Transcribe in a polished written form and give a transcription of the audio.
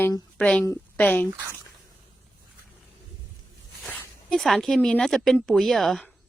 แปลงแตง ไม่สารเคมีนะจะเป็นปุ๋ยเหรอ